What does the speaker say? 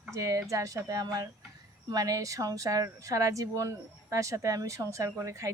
যে যার সাথে আমার মানে সংসার সারা জীবন তার সাথে আমি সংসার করে খাই।